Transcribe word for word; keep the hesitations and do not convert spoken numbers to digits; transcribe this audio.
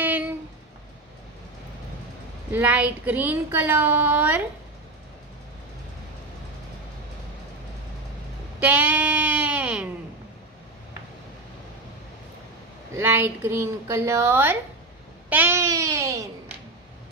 Light green color, ten. Light green color, ten.